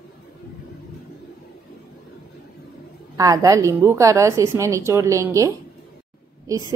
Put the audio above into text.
आधा नींबू का रस इसमें निचोड़ लेंगे। इससे।